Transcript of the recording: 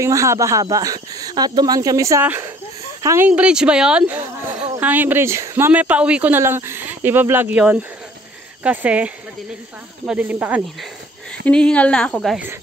Mahaba-haba. At dumaan kami sa Hanging Bridge ba yon? Hanging Bridge. Mamaya pa uwi ko na lang iba-vlog yon. Kasi madilim pa. Madilim pa kanina. Hinihingal na ako, guys.